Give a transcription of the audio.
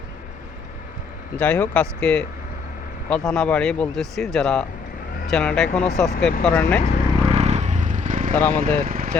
যাই হোক, আজকে কথা না বাড়িয়ে বলতেছি, যারা চ্যানেলটা এখনও সাবস্ক্রাইব করেন নাই তারা আমাদের।